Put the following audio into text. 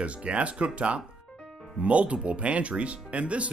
Has gas cooktop, multiple pantries, and this